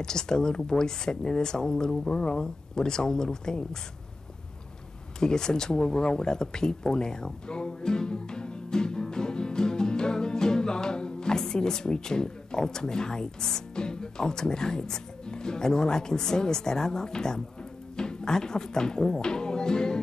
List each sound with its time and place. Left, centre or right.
0.0 s speech: centre
5.2 s speech: centre